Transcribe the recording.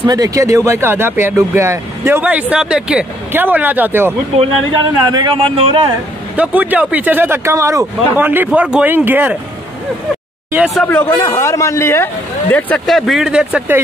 इसमें देखिए देव भाई का आधा पैर डूब गया है। देव भाई इस तरफ देखिए, क्या बोलना चाहते हो? कुछ बोलना नहीं चाहते, नहाने का मन हो रहा है। तो कूद जाओ, पीछे से धक्का मारू। Only for going gear. ये सब लोगों ने हार मान ली है, देख सकते हैं भीड़ देख सकते हैं।